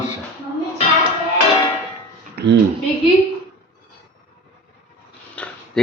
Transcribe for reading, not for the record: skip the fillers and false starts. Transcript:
Mummy. Piggy.